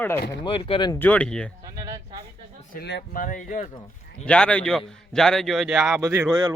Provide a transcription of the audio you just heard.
છે મોર કરીને જોડીએ. સ્લેપ મારે જો તો. જારે જો, જારે જો, આ બધી રોયલ.